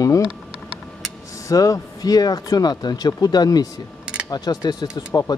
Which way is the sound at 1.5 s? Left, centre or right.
Left.